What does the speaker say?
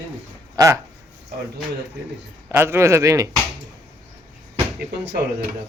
આ આ ધ્રુવ હતી એની છે. આ ત્રુવે છે એની. એ 55,000.